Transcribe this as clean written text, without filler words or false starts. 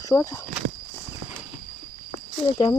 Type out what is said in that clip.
Suab tso. Cov.